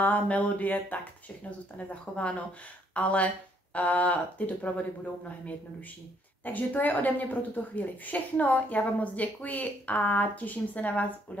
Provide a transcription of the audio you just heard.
Melodie, takt, všechno zůstane zachováno, ale ty doprovody budou mnohem jednodušší. Takže to je ode mě pro tuto chvíli všechno. Já vám moc děkuji a těším se na vás u